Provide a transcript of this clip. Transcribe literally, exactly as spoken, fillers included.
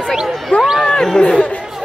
Like, run!